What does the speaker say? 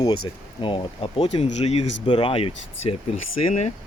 Возять. От. А потім вже їх збирають, ці апельсини.